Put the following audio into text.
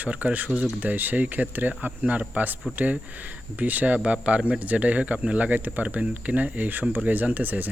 সরকার সুযোগ দেয়, সেই ক্ষেত্রে আপনার পাসপোর্টে ভিসা বা পারমিট যেটাই হোক আপনি লাগাইতে পারবেন কিনা এই সম্পর্কে জানতে চাইছেন।